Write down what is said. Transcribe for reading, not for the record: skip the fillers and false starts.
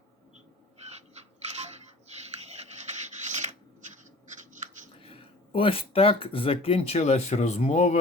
Ось так закінчилась розмова.